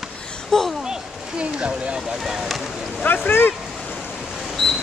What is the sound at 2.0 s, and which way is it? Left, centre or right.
Speech, centre.